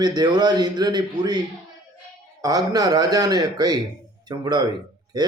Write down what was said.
દેવરાજ ઇન્દ્રની પૂરી આજ્ઞા રાજાને કહી સંભળાવી. હે.